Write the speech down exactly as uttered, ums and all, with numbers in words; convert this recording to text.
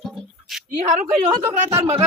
ઈ હારું કર્યું હો છોકરા, તાર મગજ.